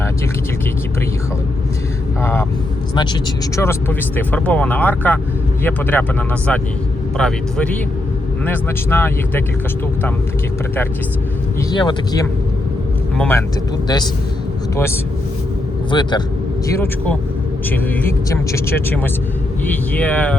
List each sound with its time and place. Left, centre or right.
2.2 s vehicle: centre
2.9 s speech: centre
11.7 s a man's voice: centre
15.9 s speech: centre